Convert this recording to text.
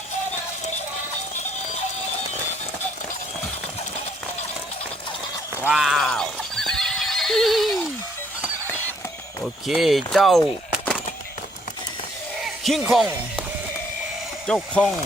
ว้าว โอเค เจ้า คิงคอง เจ้าคอง